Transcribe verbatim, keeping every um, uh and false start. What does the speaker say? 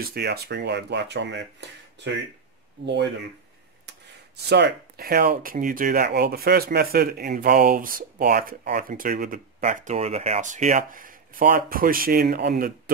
The uh, spring load latch on there to loy them. So how can you do that? Well, the first method involves, like I can do with the back door of the house here. If I push in on the